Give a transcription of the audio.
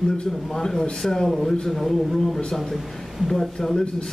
Lives in a cell or lives in a little room or something, but lives in